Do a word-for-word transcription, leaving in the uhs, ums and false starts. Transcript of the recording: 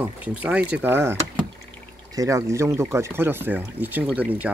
지금 사이즈가 대략 이 정도까지 커졌어요. 이 친구들이 이제.